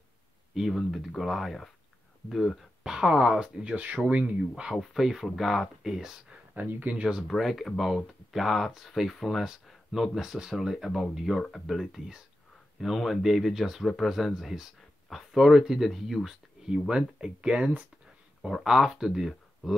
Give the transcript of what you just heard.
even with Goliath. The past is just showing you how faithful God is, and you can just brag about God's faithfulness, not necessarily about your abilities. And David just represents his authority that he used. He went against or after the